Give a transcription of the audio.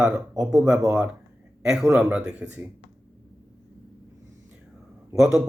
অপব্যবহার এখন আমরা দেখেছি। গত